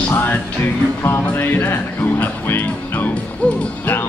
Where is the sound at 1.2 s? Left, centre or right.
Left.